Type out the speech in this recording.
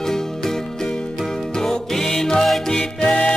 Oh, que noite.